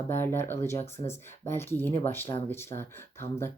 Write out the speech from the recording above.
Haberler alacaksınız. Belki yeni başlangıçlar. Tam da.